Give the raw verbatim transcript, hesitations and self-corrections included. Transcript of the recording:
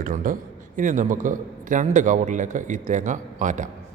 ഇനി നമുക്ക് രണ്ട് കവറിലേക്ക് ഈ തേങ്ങ മാറ്റാം.